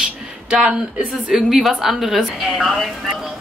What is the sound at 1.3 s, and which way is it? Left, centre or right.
A woman's voice, centre.